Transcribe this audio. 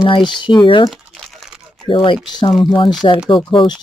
Nice here. I feel like some ones that go close.